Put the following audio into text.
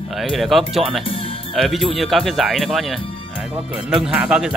Đấy, để các bác chọn này. Đấy, ví dụ như các cái giải này các bác nhìn này. Đấy, các bác cửa nâng hạ các cái giải.